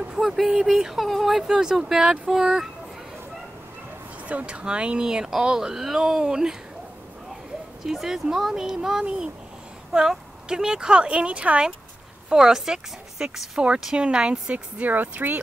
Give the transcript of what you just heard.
Poor baby. Oh, I feel so bad for her. She's so tiny and all alone. She says, Mommy, Mommy. Well, give me a call anytime. 406-642-9603.